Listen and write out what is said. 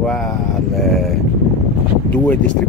Qua due distribuzioni.